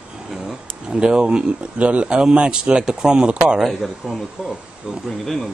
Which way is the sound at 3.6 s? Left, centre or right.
Centre.